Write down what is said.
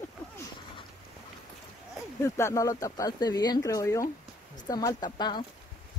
No lo tapaste bien, creo yo. Está mal tapado.